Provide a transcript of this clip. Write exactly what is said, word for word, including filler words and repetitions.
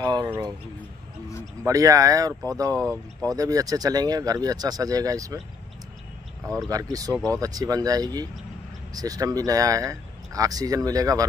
और बढ़िया है और पौधों पौधे भी अच्छे चलेंगे, घर भी अच्छा सजेगा इसमें और घर की शो बहुत अच्छी बन जाएगी। सिस्टम भी नया है, ऑक्सीजन मिलेगा भर।